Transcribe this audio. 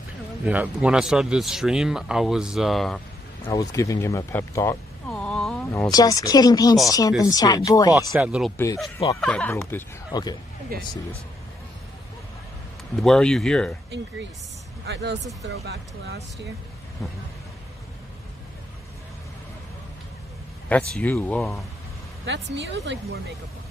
Yeah, when I started this stream, I was giving him a pep talk. Aww. Just like, kidding, Paints Champ and chat boys. Fuck that little bitch. Fuck that little bitch. Okay, let's see this. Where are you here? In Greece. All right, that was a throwback to last year. Mm-hmm. That's you. Whoa. That's me with like more makeup on.